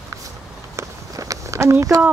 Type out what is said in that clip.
อันนี้ก็